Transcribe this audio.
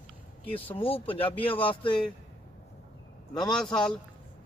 کہ سموہ پنجابیاں واسطے نواں سال۔